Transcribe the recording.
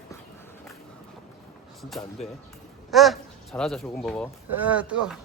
진짜 안 돼. 에? 잘하자, 쇼군버거. 에, 뜨거.